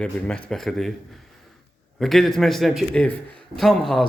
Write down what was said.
Belə bir mətbəxidir. Və qeyd etmək istəyirəm ki, ev tam hazır.